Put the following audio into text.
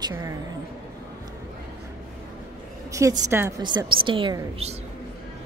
Kid stuff is upstairs.